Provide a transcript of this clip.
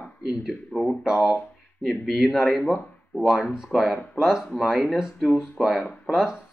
Into root of, ഇനി B എന്ന് പറയുമ്പോൾ 1 square plus -2 square plus.